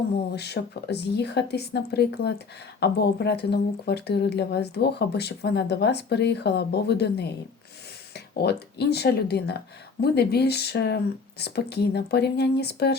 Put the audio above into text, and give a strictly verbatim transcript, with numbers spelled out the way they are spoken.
Щоб з'їхатись, наприклад, або обрати нову квартиру для вас двох, або щоб вона до вас переїхала, або ви до неї. От, інша людина буде більш спокійна в порівнянні з першою.